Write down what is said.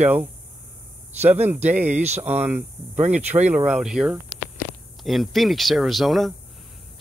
Go. 7 days on Bring a Trailer out here in Phoenix, Arizona.